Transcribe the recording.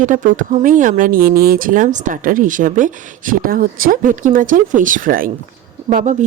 যেটা প্রথমেই আমরা নিয়ে নিয়েছিলাম স্টার্টার হিসাবে, সেটা হচ্ছে ভেটকি মাছের ফিশ ফ্রাই। বাবা।